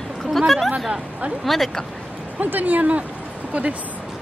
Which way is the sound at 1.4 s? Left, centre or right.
Centre.